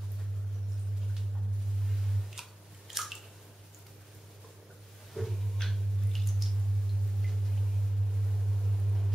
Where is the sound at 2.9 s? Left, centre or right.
Centre.